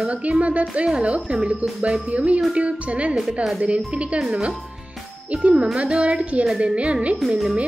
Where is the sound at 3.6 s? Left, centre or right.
Right.